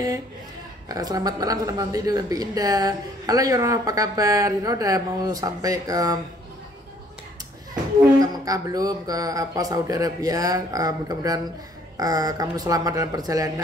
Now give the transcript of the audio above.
Selamat malam, selamat tidur, lebih indah. Halo Yoro, apa kabar? Yoro udah mau sampai ke Mekah belum? Ke apa Saudi Arabia? Mudah-mudahan kamu selamat dalam perjalanan.